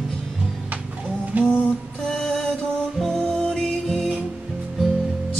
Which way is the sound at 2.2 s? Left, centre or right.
Centre.